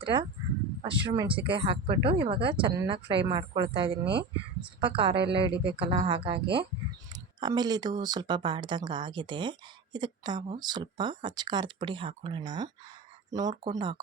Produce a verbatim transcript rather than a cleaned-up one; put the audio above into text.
ಹಸಿರು ಮೆಣಸಿನ್ಕಾಯಿ ಹಾಕಿಬಿಟ್ಟು ಇವಾಗ ಚೆನ್ನಾಗಿ ಫ್ರೈ ಮಾಡ್ಕೊಳ್ತಾ ಇದ್ದೀನಿ. ಸ್ವಲ್ಪ ಖಾರ ಎಲ್ಲ ಹಿಡಿಬೇಕಲ್ಲ, ಹಾಗಾಗಿ. ಆಮೇಲೆ ಇದು ಸ್ವಲ್ಪ ಬಾಡ್ದಂಗೆ ಆಗಿದೆ. ಇದಕ್ಕೆ ನಾವು ಸ್ವಲ್ಪ ಅಚ್ಚ ಖಾರದ ಪುಡಿ ಹಾಕೊಳ್ಳೋಣ, ನೋಡ್ಕೊಂಡು ಹಾಕೋ.